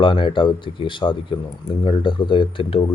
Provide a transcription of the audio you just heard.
ാനായിട്ട് ആ വ്യക്തിക്ക് സാധിക്കുന്നു. നിങ്ങളുടെ ഹൃദയത്തിന്റെ.